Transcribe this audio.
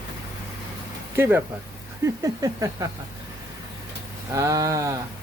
কি ব্যাপার?